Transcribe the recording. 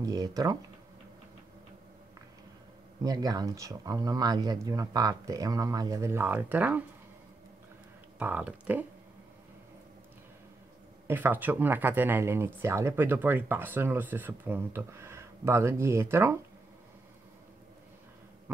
Indietro, mi aggancio a una maglia di una parte e a una maglia dell'altra parte e faccio una catenella iniziale, poi dopo ripasso nello stesso punto, vado dietro.